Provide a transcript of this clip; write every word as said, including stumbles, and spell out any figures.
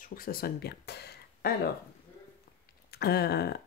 Je trouve que ça sonne bien. Alors, euh,